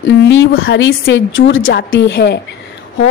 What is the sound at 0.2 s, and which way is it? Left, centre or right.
A woman's voice, left.